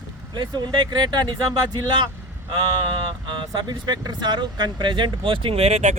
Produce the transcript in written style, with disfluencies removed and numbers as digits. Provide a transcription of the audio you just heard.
Plus Hyundai Creta, Nizamabad జిల్లా, sub inspector sir, కానీ present posting వేరే దగ్గర.